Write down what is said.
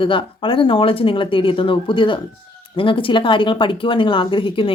വളരെ നോളജ് നിങ്ങളെ തേടിയെത്തുന്നു. പുതിയത് നിങ്ങൾക്ക് ചില കാര്യങ്ങൾ പഠിക്കുവാൻ നിങ്ങൾ ആഗ്രഹിക്കുന്നു.